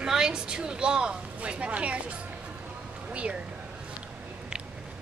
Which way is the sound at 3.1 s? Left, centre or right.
Right.